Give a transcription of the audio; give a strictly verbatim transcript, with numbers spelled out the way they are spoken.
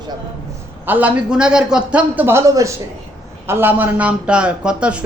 আল্লাহ আমি গুনাহগার অত্যন্ত ভালোবেসে আল্লাহ আমার নামটা কথা।